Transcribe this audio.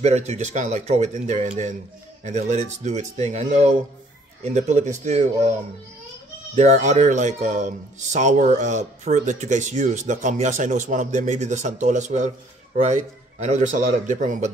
Better to just kind of like throw it in there and then let it do its thing. I know in the Philippines too, there are other like sour fruit that you guys use. The kamyas, I know, is one of them. Maybe the santol as well, right? I know there's a lot of different ones, but